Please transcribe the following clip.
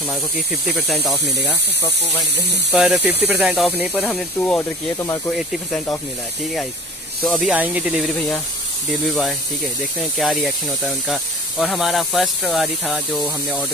हमारे को कि 50% ऑफ मिलेगा, पप्पू बन गए। पर 50% ऑफ नहीं, पर हमने 2 ऑर्डर किए तो हमारे को 80% ऑफ मिला है, ठीक है गाइस। तो अभी आएंगे डिलीवरी भैया, डिलीवरी बॉय, ठीक है, देखते हैं क्या रिएक्शन होता है उनका। और हमारा फर्स्ट वाली था जो हमने ऑर्डर।